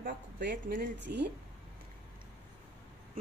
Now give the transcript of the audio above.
4 كوبايات من الدقيق.